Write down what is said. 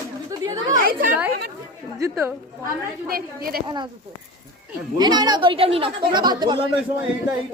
জুতো দিয়ে দেবো ভাই, জুতো। দিয়ে দে। না না, দড়িটা নিয়ে নাও, তোমরা বাদ। বললাম না এই সময় এইটা।